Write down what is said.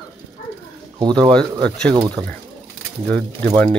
कबूतर अच्छे कबूतर हैं जो डिमांडिंग।